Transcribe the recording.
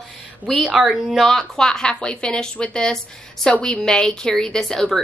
We are not quite halfway finished with this, so we may carry this over.